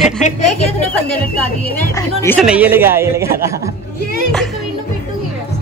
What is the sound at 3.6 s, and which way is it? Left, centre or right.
Speech, left.